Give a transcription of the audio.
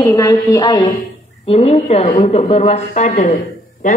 Dinaiki air diminta untuk berwaspada dan.